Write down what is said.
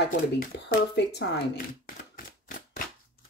Going to be perfect timing.